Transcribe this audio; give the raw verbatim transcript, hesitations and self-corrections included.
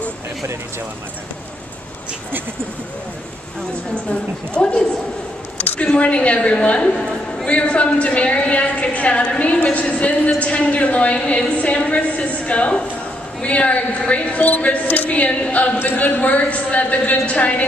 I didn't put any gel in my hair. Oh, it is. Good morning, everyone. We are from De Marillac Academy, which is in the Tenderloin in San Francisco. We are a grateful recipient of the good works that the Good Tidings.